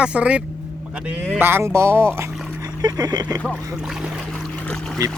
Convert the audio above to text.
สลิด ปกติ บางบอ มี